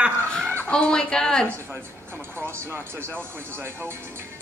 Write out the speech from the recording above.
Oh my god. If I've come across not as eloquent as I hoped.